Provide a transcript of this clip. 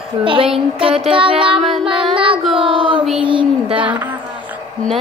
Venkataramana Govinda.